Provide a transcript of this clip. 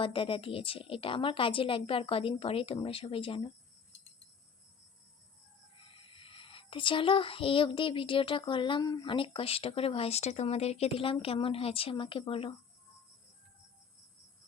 দাদা দিয়েছে, এটা আমার কাজে লাগবে আর কদিন পরেই, তোমরা সবাই জানো। তো চলো এই অবধি ভিডিওটা করলাম, অনেক কষ্ট করে ভয়েসটা তোমাদেরকে দিলাম, কেমন হয়েছে আমাকে বলো।